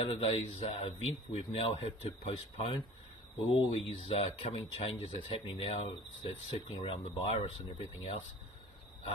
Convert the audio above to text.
Saturday's event we've now had to postpone with all these coming changes that's happening now, that's circling around the virus and everything else.